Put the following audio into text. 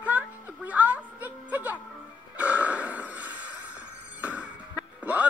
Come if we all stick together.